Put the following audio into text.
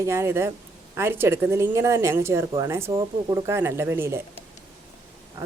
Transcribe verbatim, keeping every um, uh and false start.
ഞാനിത് അരിച്ചെടുക്കുന്നില്ല, ഇങ്ങനെ തന്നെ അങ്ങ് ചേർക്കുവാണേ. സോപ്പ് കൊടുക്കാനല്ല വെളിയിൽ.